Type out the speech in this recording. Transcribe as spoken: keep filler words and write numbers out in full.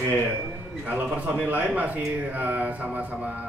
Oke, kalau personil lain masih eh, sama-sama.